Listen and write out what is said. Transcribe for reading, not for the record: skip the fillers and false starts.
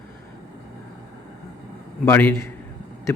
বাড়ির।